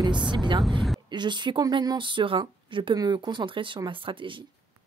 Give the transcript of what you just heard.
Si bien. Je suis complètement serein, je peux me concentrer sur ma stratégie.